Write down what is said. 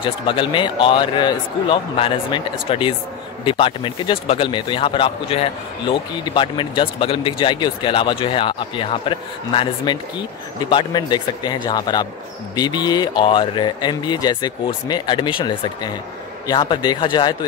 Just बगल में और school of management studies department के जस्ट बगल में। तो यहाँ पर आपको जो है लॉ की डिपार्टमेंट जस्ट बगल में दिख जाएगी। उसके अलावा जो है आप यहाँ पर मैनेजमेंट की डिपार्टमेंट देख सकते हैं, जहाँ पर आप BBA और MBA जैसे कोर्स में एडमिशन ले सकते हैं। यहाँ पर देखा जाए तो।